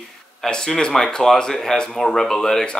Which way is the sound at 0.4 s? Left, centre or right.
Centre.